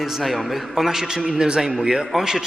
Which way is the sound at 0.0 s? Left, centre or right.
Centre.